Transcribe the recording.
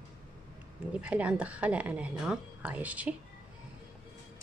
اللي بحال غندخلها أنا هنا. هاي شتي.